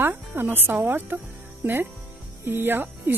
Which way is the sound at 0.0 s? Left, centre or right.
Right.